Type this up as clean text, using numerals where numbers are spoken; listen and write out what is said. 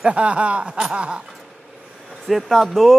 Você tá doido?